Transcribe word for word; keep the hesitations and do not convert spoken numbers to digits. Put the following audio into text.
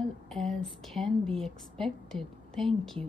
As can be expected. Thank you.